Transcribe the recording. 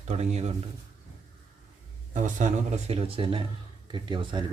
തുടങ്ങിയതുകൊണ്ട് അവസാനവും തുളസിയില വെച്ച് തന്നെ കെട്ടി അവസാനിപ്പിക്കും.